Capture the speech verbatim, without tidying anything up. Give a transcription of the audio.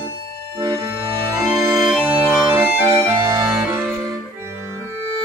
(no speech)